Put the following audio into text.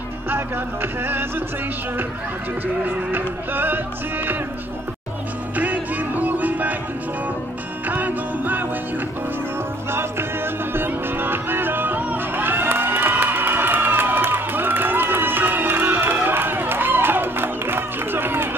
I got no hesitation, have to deal with the tears. Can't keep moving back and forth. I go my way, you go yours. Lost in the middle of it all. But things didn't say when I was right. Told you that you told me.